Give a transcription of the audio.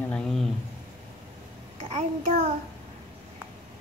Nangis. Kando.